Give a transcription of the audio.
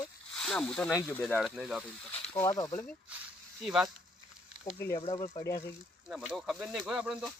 ના, હું તો નહીં જો 2 દાડા નહીં જાતો એમ તો. કોઈ વાત સાંભળી હતી? શી વાત? કોકી લેબડા પર પડ્યા છે કે? ના, મને તો ખબર નહીં કોઈ આપણને તો.